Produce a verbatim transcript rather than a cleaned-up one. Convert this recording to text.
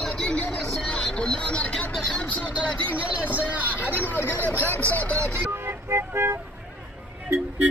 ثلاثين جنيه الساعة، كلها ماركات ب خمسة وثلاثين جنيه الساعة، حريم ورجالي ب خمسة وثلاثين.